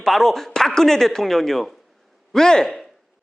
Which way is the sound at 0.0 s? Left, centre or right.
Centre.